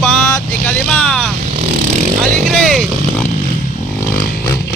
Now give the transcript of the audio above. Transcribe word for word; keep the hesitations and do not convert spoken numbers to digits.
Pat, ikalima. Alegre.